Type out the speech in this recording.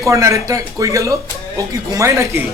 কর্নারেরটা কই গেল? ও কি ঘুমায় নাকি?